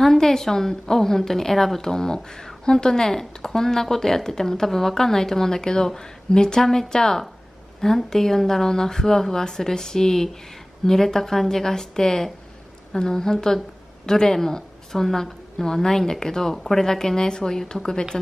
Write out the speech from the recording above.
ファンデーションを本当に選ぶと思う。本当ね、こんなことやってても多分わかんないと思うんだけど、めちゃめちゃ、なんて言うんだろうな、ふわふわするし、濡れた感じがして、本当どれもそんなのはないんだけど、これだけね、そういう特別。